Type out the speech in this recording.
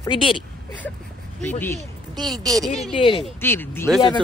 Free Diddy. Free Diddy. Diddy Diddy. Diddy Diddy. Diddy Diddy. Listen.